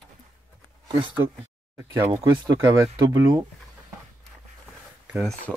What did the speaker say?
Questo, attacchiamo questo cavetto blu che adesso.